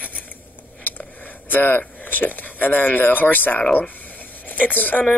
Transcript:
And then the horse saddle. It's an